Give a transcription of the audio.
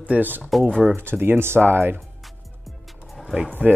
This over to the inside like this.